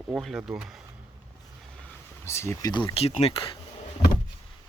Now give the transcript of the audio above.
Огляду. Ось є підлокітник.